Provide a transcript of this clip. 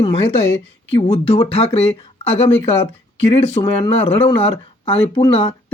माहीत आहे की उद्धव ठाकरे आगामी काळात किरीट सोमय्यांना रडवणार आणि पुन्हा.